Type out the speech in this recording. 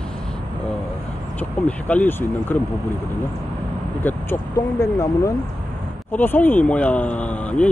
조금 헷갈릴 수 있는 그런 부분이거든요. 그러니까 쪽동백나무는 포도송이 모양의